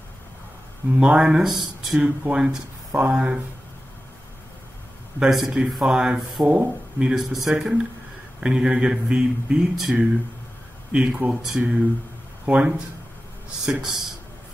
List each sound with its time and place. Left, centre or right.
0.9 s speech: centre
2.0 s speech: centre
5.2 s speech: centre
6.4 s speech: centre